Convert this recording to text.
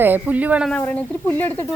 പുല്ല് വേണമെന്നാ പറയണേ. ഇത്തിരി പുല്ലെടുത്തിട്ട്.